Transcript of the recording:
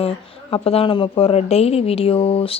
அப்போ தான் நம்ம போடுற டெய்லி வீடியோஸ்.